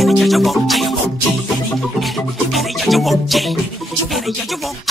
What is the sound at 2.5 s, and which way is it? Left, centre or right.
Music, centre.